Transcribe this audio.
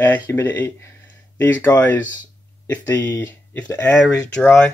Air humidity. These guys, if the air is dry,